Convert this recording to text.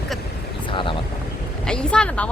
끝. 이사가 남았다. 아, 이사는 남았.